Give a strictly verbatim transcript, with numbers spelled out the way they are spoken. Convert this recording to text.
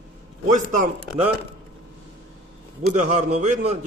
Ось там, да? Буде гарно видно.